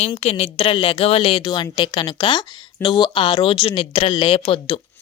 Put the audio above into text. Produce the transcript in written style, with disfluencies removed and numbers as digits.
టైంకి నిద్ర లెగవలేదు అంటే కనుక నువ్వు ఆ రోజు నిద్ర లేపొద్దు.